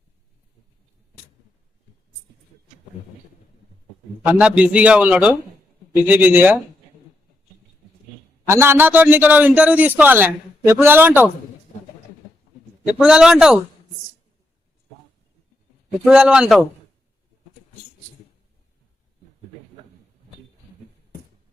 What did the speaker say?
అన్న బిజీగా ఉన్నాడు, బిజీగా. అన్నతో నీతో ఇంటర్వ్యూ తీసుకోవాలి. ఎప్పుడు కలవంటావు? ఎప్పుడు కలవంటావు? ఎప్పుడు కలవంటావు?